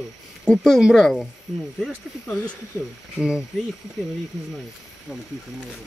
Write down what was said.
Купив МРЕО. Ну, то я ж таки кажу, ви ж купили. Ну. Ви їх купили, ви їх не знаєте. Ладно, поїхали, мало.